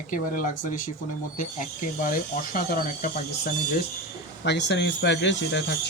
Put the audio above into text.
একেবারে লাক্সারি শিফনের মধ্যে একেবারে অসাধারণ একটা Pakistani dress, Pakistani inspired dress, যেটা থাকছে।